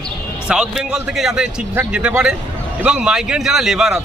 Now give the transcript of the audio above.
South Bengal থেকে যাতে ঠিকঠাক যেতে পারে এবং মাইগ্রেন্ট যারা লেবার আছে।